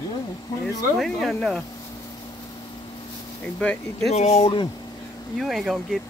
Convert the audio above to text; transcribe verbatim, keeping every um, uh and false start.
Yeah, it's plenty, left, It's plenty though. Enough. But this is, you ain't gonna get.